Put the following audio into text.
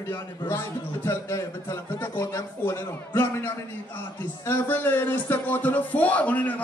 Right, me tell them to take out them phone, you know. Grammy nominated artist. Every lady take out to the phone. Only never.